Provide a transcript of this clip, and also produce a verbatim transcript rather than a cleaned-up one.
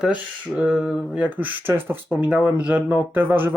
Też, jak już często wspominałem, że no te warzywa